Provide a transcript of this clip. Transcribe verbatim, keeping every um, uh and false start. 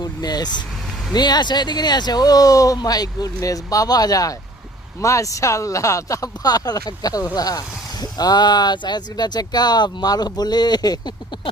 Goodness, নিয়ে আসো, এদিকে নিয়ে আসো। ও my goodness, বাবা যায়, মাশাআল্লাহ, তাবারাকাল্লাহ। Ah, saya sudah cakap, malu boleh.